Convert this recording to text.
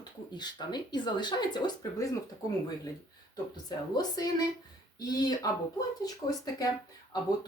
І штани, і залишається ось приблизно в такому вигляді. Тобто це лосини і або платтячко ось таке, або